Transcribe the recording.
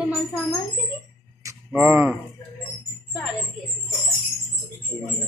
Manzana, dice aquí. Ah. Sabe si es.